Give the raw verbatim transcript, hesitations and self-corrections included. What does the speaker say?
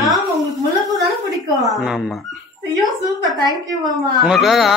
ஆமா, உங்களுக்கு முல்லைப்பூ தானே பிடிக்கும். ஆமா. ஐயோ super, thank you மாமா. உனக்காக.